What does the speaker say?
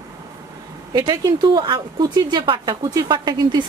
এটা কিন্তু কুচির যে পাটটা, কুচির পাটটা কিন্তু।